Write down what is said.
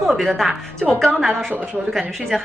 特别的大，就我刚拿到手的时候就感觉是一件。